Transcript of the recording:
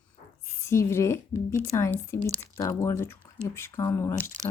Sivri. Bir tanesi bir tık daha. Bu arada çok yapışkanla uğraştık.